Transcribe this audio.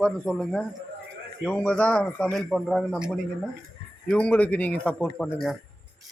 சொல்லுங்கள். இவங்க தான் சமையல் பண்ணுறாங்கன்னு நம்புனீங்கன்னா இவங்களுக்கு நீங்கள் சப்போர்ட் பண்ணுங்கள்.